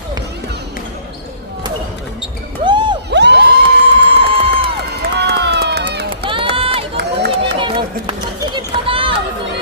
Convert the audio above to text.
와, 이거 코치님 거다.